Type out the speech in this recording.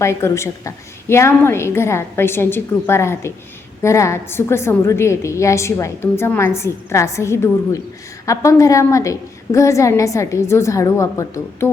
उपाय करू शकता. यामुळे घरात पैशांची कृपा राहते, घरात सुख समृद्धी येते. याशिवाय तुमचा मानसिक त्रासही दूर होईल. आपण घरामध्ये घर झाडण्यासाठी जो झाडू वापरतो तो.